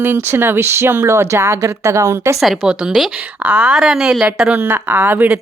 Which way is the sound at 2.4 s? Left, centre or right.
Centre.